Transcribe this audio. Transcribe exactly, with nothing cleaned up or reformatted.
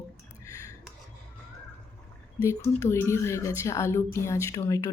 দেখুন, তৈরি হয়ে গেছে আলু, পেঁয়াজ, টমেটো।